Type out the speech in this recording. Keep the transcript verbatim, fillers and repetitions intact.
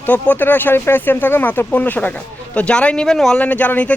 তো প্রত্যেকটা শাড়ির প্রাইস সেম থাকবে মাত্র পনেরোশো টাকা। তো যারাই নেবেন অনলাইনে যারা নিতে।